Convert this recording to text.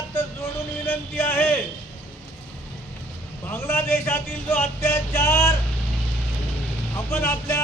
जोडून विनंती आहे, बांगलादेशातील जो अत्याचार आपण आपल्या.